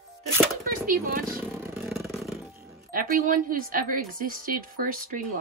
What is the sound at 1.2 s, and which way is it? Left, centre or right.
Vehicle, centre.